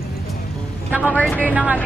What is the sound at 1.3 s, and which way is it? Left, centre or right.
Speech, right.